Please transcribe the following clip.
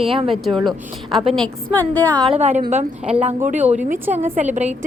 ചെയ്യാൻ പറ്റുള്ളൂ. അപ്പോൾ നെക്സ്റ്റ് മന്ത് ആൾ വരുമ്പം എല്ലാം കൂടി ഒരുമിച്ച് അങ്ങ് സെലിബ്രേറ്റ്.